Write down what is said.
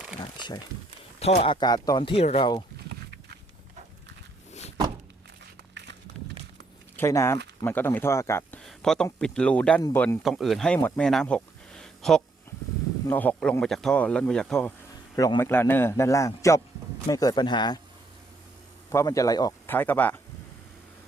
ใช่ ท่ออากาศตอนที่เรา ใช้น้ำมันก็ต้องมีท่ออากาศ เพราะต้องปิดรูด้านบนตรงอื่นให้หมดแม่น้ำหก หก หกลงไปจากท่อล้นไปจากท่อลงแมกลาเนอร์ด้านล่างจบไม่เกิดปัญหา เพราะมันจะไหลออกท้ายกระบะ